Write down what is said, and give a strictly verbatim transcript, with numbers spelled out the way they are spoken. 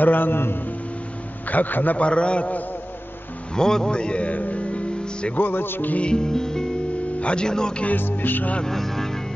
Ресторан, как на парад, модные с иголочки, одинокие спешат.